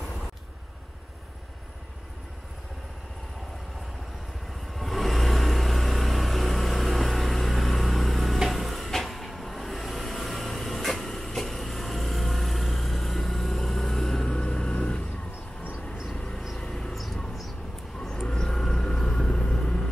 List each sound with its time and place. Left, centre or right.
4.7 s vehicle: centre
16.5 s vehicle: centre
16.9 s a sound: centre
18.0 s vehicle: centre